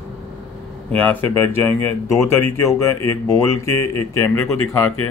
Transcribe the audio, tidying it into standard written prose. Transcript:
यहाँ से बैक जाएंगे। दो तरीके हो गए, एक बोल के, एक कैमरे को दिखा के।